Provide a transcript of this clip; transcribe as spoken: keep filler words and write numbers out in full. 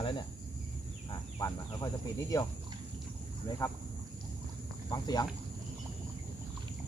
แล้วเนี่ย อ่ะปั่นมาค่อยๆ speed นิดเดียว เห็นไหมครับ ฟังเสียง